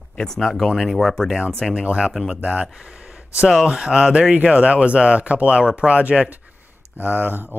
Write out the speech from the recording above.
It's not going anywhere up or down. Same thing will happen with that. So there you go. That was a couple hour project.